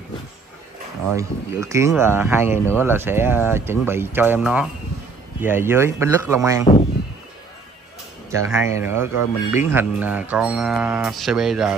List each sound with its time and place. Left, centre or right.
1.1 s speech: centre
6.6 s speech: centre
8.3 s speech: centre